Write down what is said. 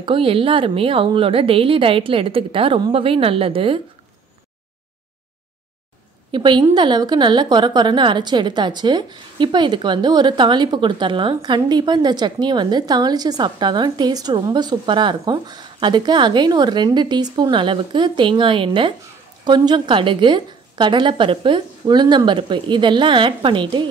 எல்லாருமே அவங்களோட டெய்லி டயட்டில் எடுத்துக்கிட்டால் ரொம்பவே நல்லது. இப்போ இந்த அளவுக்கு நல்லா கொர கொரன்னு அரைச்சி எடுத்தாச்சு. இப்போ இதுக்கு வந்து ஒரு தாளிப்பு கொடுத்துடலாம். கண்டிப்பாக இந்த சட்னியை வந்து தாளித்து சாப்பிட்டா தான் டேஸ்ட் ரொம்ப சூப்பராக இருக்கும். அதுக்கு அகைன் ஒரு 2 டீஸ்பூன் அளவுக்கு தேங்காய் எண்ணெய், கொஞ்சம் கடுகு, கடலைப்பருப்பு, உளுந்தம்பருப்பு இதெல்லாம் ஆட் பண்ணிவிட்டு